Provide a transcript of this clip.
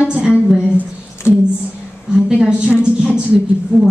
To end with is, I think I was trying to get to it before.